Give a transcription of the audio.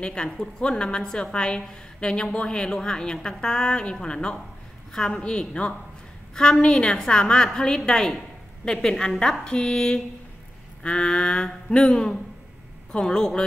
ໃນການຂຸດຄົ້ນນ້ຳມັນເຊື້ອໄຟ ແລ້ວຍັງບໍ່ແຮ່ໂລຫະອີ່ຫຍັງຕ່າງໆອີກພຸ້ນລະເນາະ, ຄຳອີກເນາະ. ຄຳນີ້ນະ ສາມາດຜະລິດໄດ້ເປັນອັນດັບທີໜຶ່ງຂອງໂລກເລີ